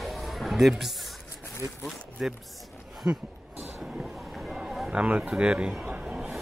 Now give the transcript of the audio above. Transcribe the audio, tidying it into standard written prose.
دبس، بص دبس. العمل التجاري.